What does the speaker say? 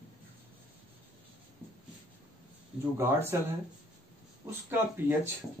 जो guard cell है उसका पीएच।